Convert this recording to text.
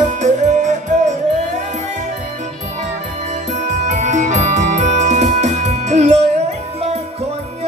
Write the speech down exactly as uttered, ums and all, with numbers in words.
Lời anh ba khỏi.